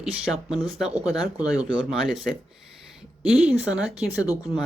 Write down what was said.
İş yapmanız da o kadar kolay oluyor maalesef. İyi insana kimse dokunmaz.